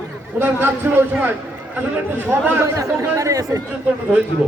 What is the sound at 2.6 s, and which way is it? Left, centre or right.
Speech, right.